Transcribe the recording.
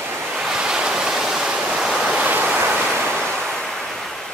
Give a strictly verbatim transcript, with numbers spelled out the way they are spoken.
(no speech)